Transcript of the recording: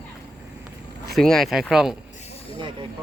ซื้อง่ายขายคล่อง ง่ายใจ